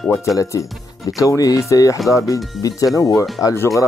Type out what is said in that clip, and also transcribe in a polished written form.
لكونه سيحظى بالتنوع الجغرافي.